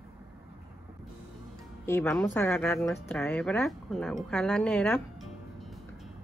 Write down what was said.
Y vamos a agarrar nuestra hebra con la aguja lanera.